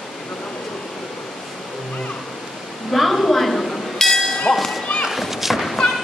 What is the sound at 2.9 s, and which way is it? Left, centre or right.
Dishes, centre.